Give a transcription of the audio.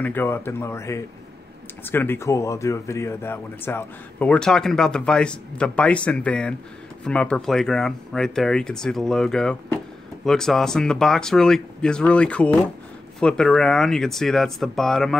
Going to go up in Lower Haight. It's going to be cool. I'll do a video of that when it's out. But we're talking about the Bison van from Upper Playground. Right there, you can see the logo. Looks awesome. The box really is really cool. Flip it around, you can see that's the bottom.